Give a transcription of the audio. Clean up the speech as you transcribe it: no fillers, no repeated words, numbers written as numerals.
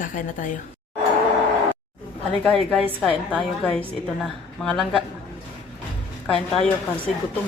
Kakain na tayo. Halika guys, kain tayo guys. Ito na, mga langga. Kain tayo kasi gutom.